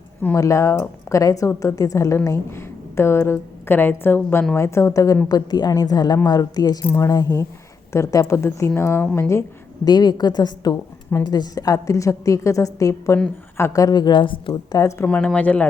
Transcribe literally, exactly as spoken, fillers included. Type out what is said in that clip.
मला करायचं होतं ते झालं नाही. तर करायचं बनवायचं होतं गणपती आणि झाला मारुती अशी म्हण आहे. तर त्या पद्धतीनं म्हणजे देव एकच असतो, म्हणजे त्याची आतील शक्ती एकच असते, पण आकार वेगळा असतो. त्याचप्रमाणे माझ्या लाड.